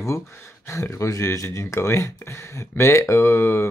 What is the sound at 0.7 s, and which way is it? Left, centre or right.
Speech, left.